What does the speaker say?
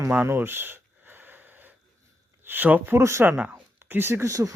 মানুষ, সব পুরুষরা না, কিছু কিছু।